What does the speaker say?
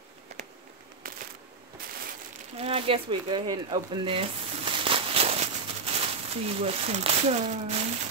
And I guess we go ahead and open this. See what's inside.